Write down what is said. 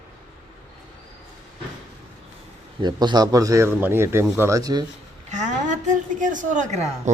எப்போ சாப்பாடு செய்கிறது? மணி 8:45 ஆச்சு. காத்தலுக்கு சோறாக்குறா.